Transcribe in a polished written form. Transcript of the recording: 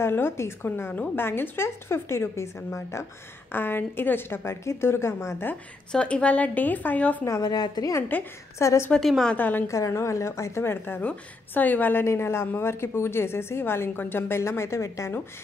తీసుకున్నాను. Bangles just 50 rupees అనమాట. And ఇది వచ్చేటప్పటికి దుర్గామాత. సో ఇవాళ డే 5 ఆఫ్ నవరాత్రి, అంటే సరస్వతి మాత అలంకరణ అలా అయితే పెడతారు. సో ఇవాళ నేను అలా అమ్మవారికి పూజ చేసేసి ఇవాళ ఇంకొంచెం బెల్లం అయితే పెట్టాను.